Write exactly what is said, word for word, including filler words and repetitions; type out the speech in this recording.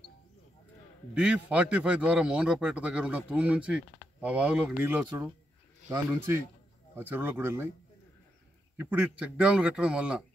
D forty five ద్వారా మోహన్రావుపేట దగ్గర ఉన్న తూము నుంచి ఆ వాగులోకి నీళ్ళు వచ్చుడు, దాని నుంచి ఆ చెరువులకు కూడా వెళ్ళినాయి. ఇప్పుడు ఈ చెక్ డ్యాములు కట్టడం వలన.